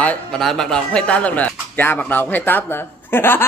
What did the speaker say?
Rồi, bà nội mặc đồ cũng thấy Tết luôn nè. Cha mặc đồ cũng thấy Tết nữa.